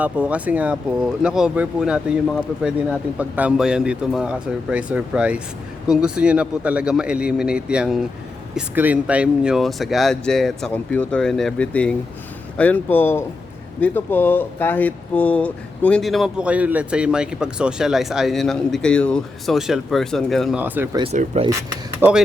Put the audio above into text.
Po, kasi nga po, na-cover po natin yung mga pwede nating pagtambayan dito, mga ka-surprise surprise. Kung gusto niyo na po talaga ma-eliminate yung screen time nyo sa gadget, sa computer and everything. Ayun po, dito po, kahit po, kung hindi naman po kayo, let's say, makikipag-socialize, ayaw nyo nang hindi kayo social person, ganun, mga ka-surprise surprise. Okay.